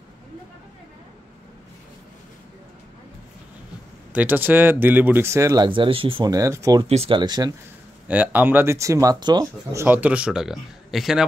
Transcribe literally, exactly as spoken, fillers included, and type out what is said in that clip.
তো এটা হচ্ছে দিল্লি বুটিক্সের লাক্সারি শিফনের four piece collection, আমরা দিচ্ছি মাত্র সতেরোশো টাকা। এখানে।